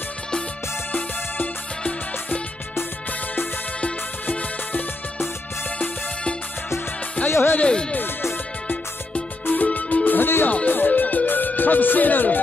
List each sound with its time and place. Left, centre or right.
4.3 s music: left
7.2 s music: left
9.5 s music: left